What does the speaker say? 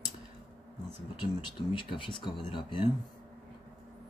No zobaczymy, czy tu Miśka wszystko wydrapie.